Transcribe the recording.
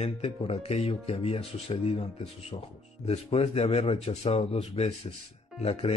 Por aquello que había sucedido ante sus ojos. Después de haber rechazado dos veces la creencia.